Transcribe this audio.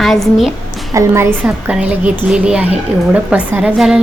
आज मी अलमारी साफ करायला घेतलेली आहे. एवढं पसारा झालेला.